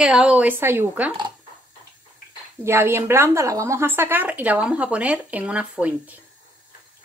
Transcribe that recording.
Quedado esa yuca ya bien blanda, la vamos a sacar y la vamos a poner en una fuente.